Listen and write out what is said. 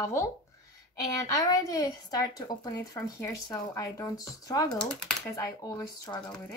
And I already start to open it from here so I don't struggle, because I always struggle with it.